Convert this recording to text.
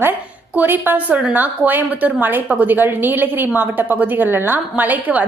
குறிப்பா சொல்லணும்னா கோயம்புத்தூர் மலைப்பகுதிகள், நீலகிரி மாவட்ட பகுதிகள் எல்லாம் மழைக்கு.